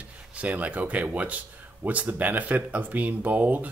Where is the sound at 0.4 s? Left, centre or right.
Right.